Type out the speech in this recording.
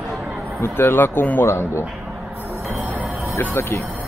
Nutella com morango. Esse daqui.